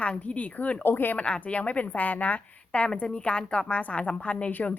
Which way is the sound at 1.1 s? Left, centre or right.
Left.